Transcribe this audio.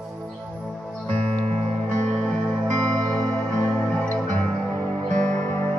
(no speech)